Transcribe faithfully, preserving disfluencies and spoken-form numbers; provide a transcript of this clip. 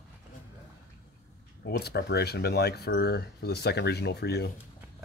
What's preparation been like for, for the second regional for you?